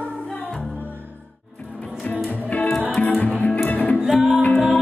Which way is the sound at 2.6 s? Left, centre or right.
Left.